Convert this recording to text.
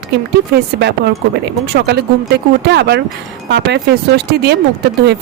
ক্রিমটি ফেসে ব্যবহার করবেন এবং সকালে ঘুম থেকে উঠে আবার পাপায়া ফেস ওয়াশটি দিয়ে মুখটা ধুয়ে।